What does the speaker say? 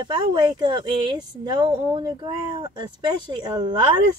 If I wake up and it's snow on the ground, especially a lot of